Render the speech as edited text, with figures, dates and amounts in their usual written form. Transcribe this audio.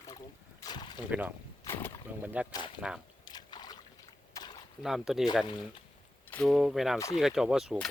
เบิ่งพี่น้อง เบิ่งบรรยากาศน้ำ น้ำตัวนี้กัน อยู่แม่น้ำซีเขาเจ้าบ่สูบ